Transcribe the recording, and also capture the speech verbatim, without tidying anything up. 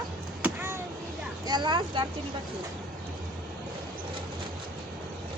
এলাচ, দারচিনি পাখি।